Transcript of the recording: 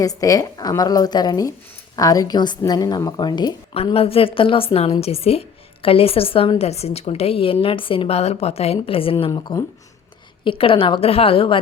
చేస్తే అమరులవుతారని, ఆరోగ్యం వస్తుందని నమ్మకం అండి. మన్మథ తీర్థంలో స్నానం చేసి కల్లేశ్వర స్వామిని దర్శించుకుంటే ఏనాటి శని బాధలు పోతాయని ప్రజల నమ్మకం. ఇక్కడ నవగ్రహాలు వారి